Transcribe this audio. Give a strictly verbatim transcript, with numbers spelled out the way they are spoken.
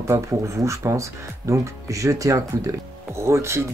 Pas pour vous, je pense. Donc jetez un coup d'œil. Rocket.